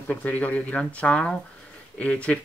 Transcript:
Il territorio di Lanciano e cercare.